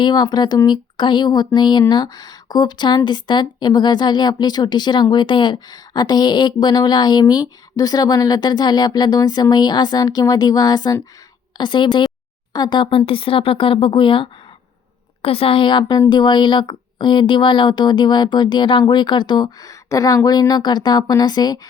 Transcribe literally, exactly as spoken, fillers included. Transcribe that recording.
वापरा तुम्ही, काही होत नाही यांना, खूप छान दिसतात. हे बघा, झाली आपली छोटीशी रांगोळी तयार. आता हे एक बनवलं आहे मी, दुसरं बनवलं तर झाले आपल्या दोन समई आसन किंवा दिवा आसन असे. आता आपण तिसरा प्रकार बघूया कसा आहे. आपण दिवाळीला हे दिवा लावतो, दिवा रांगोळी काढतो, तर रांगोळी न करता आपण असे.